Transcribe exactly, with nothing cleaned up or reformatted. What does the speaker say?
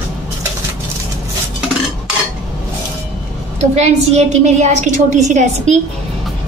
तो फ्रेंड्स, ये थी मेरी आज की छोटी सी रेसिपी।